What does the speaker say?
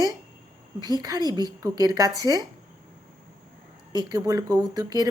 ভিখারি ভিক্ষুকের কাছে। এ কেবল কৌতুকের।